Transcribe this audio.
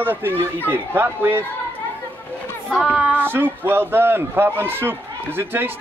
Other thing you're eating, pap with? Soup. Well done. Pap and soup. Is it tasty?